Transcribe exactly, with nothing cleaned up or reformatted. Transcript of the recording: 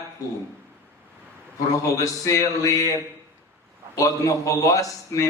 Проголосили одноголосним.